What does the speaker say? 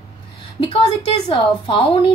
Because it is found in